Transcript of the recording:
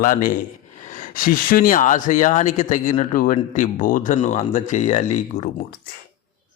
అలానే శిష్యుని ఆశయానికి తగినటువంటి బోధను అందచేయాలి గురుమూర్తి.